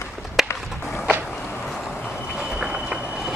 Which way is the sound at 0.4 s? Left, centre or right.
Centre.